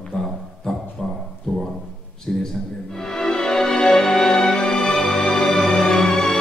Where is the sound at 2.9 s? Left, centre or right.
Centre.